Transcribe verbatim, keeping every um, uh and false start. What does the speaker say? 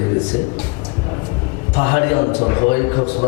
গেছে। পাহাড়ি অঞ্চল হয় কক্সবাজার।